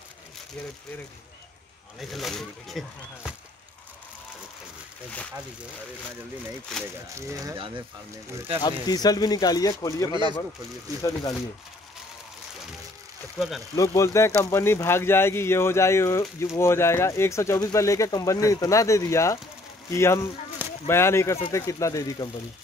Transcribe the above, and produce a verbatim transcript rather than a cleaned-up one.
ये रख, ये रख दीजिए। आने से लौटे। दिखा दीजिए। अरे इतना जल्दी नहीं खुलेगा, ये है जाने फाड़ने। अब टी शर्ट भी निकालिए, खोलिए फटाफट, टी शर्ट निकालिए। लोग बोलते हैं कंपनी भाग जाएगी, ये हो जाएगी, वो हो जाएगा। एक सौ चौबीस पर लेके कंपनी ने इतना दे दिया कि हम बयान नहीं कर सकते कितना दे दी कंपनी।